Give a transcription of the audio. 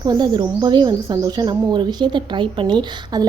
வந்து அது ரொம்பவே வந்து சந்தோஷம். நம்ம ஒரு விஷயத்தை ட்ரை பண்ணி அதில்.